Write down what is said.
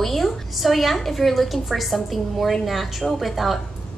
You. So yeah, if you're looking for something more natural without